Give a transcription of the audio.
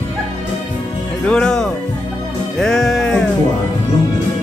Duro.